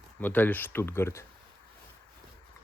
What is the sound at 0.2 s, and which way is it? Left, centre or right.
Speech, centre.